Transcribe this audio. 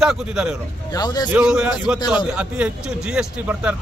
ಕೂತಿದ್ದಾರೆ ಇವರು. ಇವತ್ತು ಅತಿ ಹೆಚ್ಚು GST ಬರ್ತಾ.